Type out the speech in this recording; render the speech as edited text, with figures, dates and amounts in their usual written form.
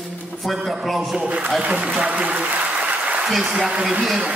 Fuerte aplauso a estos muchachos que se atrevieron.